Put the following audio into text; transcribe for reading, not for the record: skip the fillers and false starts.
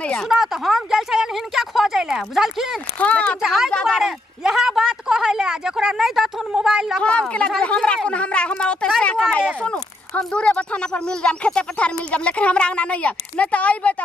सुनो तऽ हम गेल छलियनि हिनके खोजै लए, बुझलखिन? लेकिन एहि दुआरे इएह बात कहै लए जे ओकरा नहि देथुन मोबाइल लऽ कऽ। हम केला हमरा कोन हमरा हमरा ओते से कमाइया। सुनू, हम दूरे बथाना पर मिल जाम, खेते पथार मिल जाम, लेकिन हमरा अंगना नहीं आयब, नहीं तऽ अइबै तऽ।